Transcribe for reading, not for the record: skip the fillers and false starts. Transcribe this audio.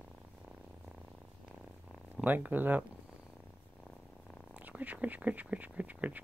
Leg goes up. Scritch, scritch, scritch, scritch, scritch, scritch.